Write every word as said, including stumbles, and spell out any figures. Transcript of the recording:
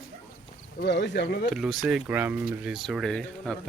তো লুসাই গ্রাম রিসোর্টে।